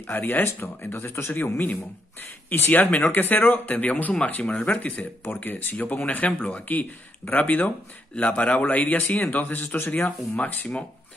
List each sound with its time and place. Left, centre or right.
0.0 s speech: left